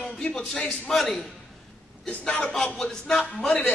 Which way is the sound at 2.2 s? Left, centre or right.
Left.